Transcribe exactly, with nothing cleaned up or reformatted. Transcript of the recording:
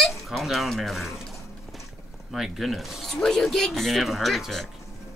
Calm down, Maverick. My goodness. What you get? You're gonna have a heart attack.